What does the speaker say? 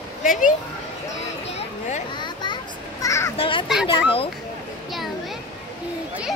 Baby? Tau atin daho.